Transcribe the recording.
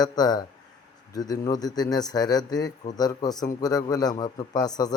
যদি নদীতে নিয়ে ছাইরা দিই, খোদার কসম করে গেলাম, আপনি ৫,০০০।